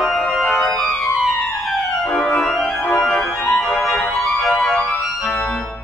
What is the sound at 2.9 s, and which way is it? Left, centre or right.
Music, centre.